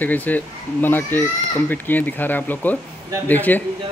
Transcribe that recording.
कैसे बना के कंप्लीट किए दिखा रहे हैं आप लोग को, देखिए।